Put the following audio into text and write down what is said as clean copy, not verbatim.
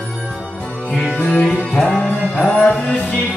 気づいたら外し。